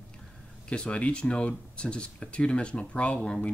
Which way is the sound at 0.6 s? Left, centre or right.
Centre.